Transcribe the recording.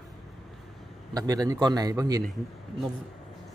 Đặc biệt là những con này bác nhìn này, nó.